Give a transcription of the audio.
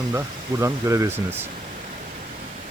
Da buradan görebilirsiniz.